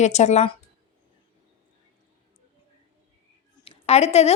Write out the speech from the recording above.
வச்சிடலாம். அடுத்தது.